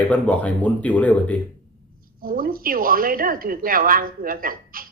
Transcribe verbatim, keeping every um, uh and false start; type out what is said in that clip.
เพิ่นบอกให้หมุนติ้วเลยว่าติ หมุนติวเอาเลยเด้อถือแล้ววางเสือกัน